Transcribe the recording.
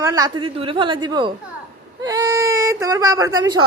আমার লাথি দিয়ে দূরে ফেলা দিব। তোমার বাবার তো আমি।